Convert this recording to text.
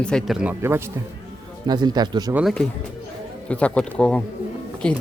Цей Тернопіль, бачите? У нас він теж дуже великий. Тут так от такого. Таких.